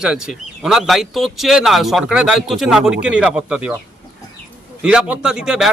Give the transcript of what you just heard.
আছে। ওনার দায়িত্ব হচ্ছে না, সরকারের দায়িত্ব হচ্ছে নাগরিককে নিরাপত্তা দেওয়া। নিরাপত্তা দিতে।